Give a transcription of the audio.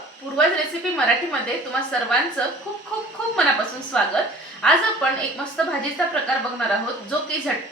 पूर्वाज recipe मराठीमध्ये तुम्हा सर्वांचं खूप खूप खूप मनापासून स्वागत. आज आपण एक मस्त भाजीचा प्रकार बघणार आहोत, जो की झटपट.